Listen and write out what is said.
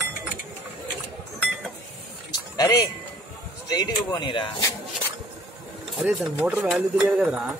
అరే స్ట్రైట్గా పోనీరా. అరే దాని మోటార్ వాల్యూ తెలియాలి కదరా.